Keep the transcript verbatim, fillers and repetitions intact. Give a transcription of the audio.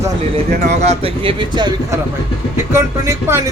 झालेले आहे. त्यानं बघा, आता हे बी चावी खराब आहे. हे कंटिन्यू पाणी.